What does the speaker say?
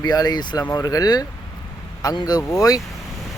அலைஹிஸ்ஸலாம் அவர்கள் அங்கே போய்.